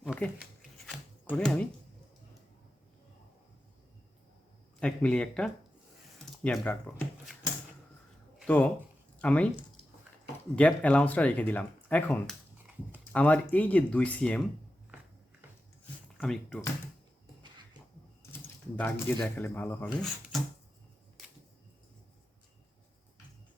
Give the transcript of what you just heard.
ওকে করে আমি 1 মিলি একটা গ্যাপ রাখবো। তো আমি গ্যাপ অ্যালাউন্সটা রেখে দিলাম। এখন আমার এই যে 2 cm, আমি একটু দাগ দিয়ে দেখালে ভালো হবে।